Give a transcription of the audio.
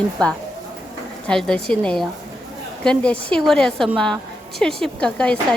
김밥 잘 드시네요. 근데 시골에서 막 70 가까이.